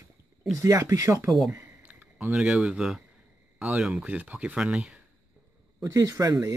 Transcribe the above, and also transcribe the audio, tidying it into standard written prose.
It's the Happy Shopper one. I'm going to go with the Aldi one because it's pocket friendly. Well, it is friendly.